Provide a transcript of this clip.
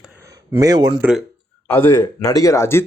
மே 1 அது நடிகர் அஜித்.